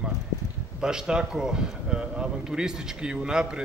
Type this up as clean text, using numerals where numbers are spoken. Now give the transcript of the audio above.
Baš tako avanturistički unaprijed.